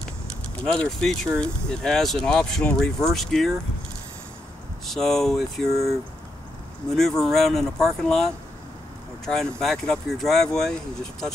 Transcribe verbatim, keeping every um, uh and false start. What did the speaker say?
Another feature, it has an optional reverse gear. So if you're maneuvering around in a parking lot or trying to back it up your driveway, you just touch